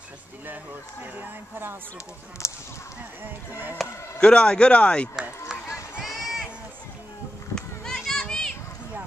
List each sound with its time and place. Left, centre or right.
1.1 s speech: right
2.4 s speech: left
3.8 s speech: centre
4.2 s speech: centre
6.2 s a sound: centre
7.5 s children playing: centre